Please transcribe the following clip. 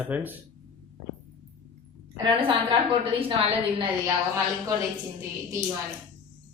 Friends. 2 సంవత్సరాలు పొట్టు తీసిన వాళ్ళే తిన్నది. మళ్ళీ ఇంకోటి తెచ్చింది తీయమని.